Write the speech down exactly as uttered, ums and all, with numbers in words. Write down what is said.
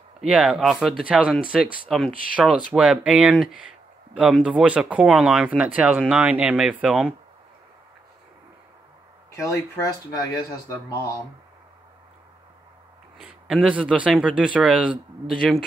Yeah, off of the two thousand six um, Charlotte's Web, and um, the voice of Coraline from that two thousand nine animated film. Kelly Preston, I guess, as their mom. And this is the same producer as the Jim